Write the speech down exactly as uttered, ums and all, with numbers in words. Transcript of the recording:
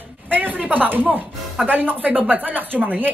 Eh, nasa yung pabaon mo? Pagaling ako sa ibang bansa, lakas yung mangingi.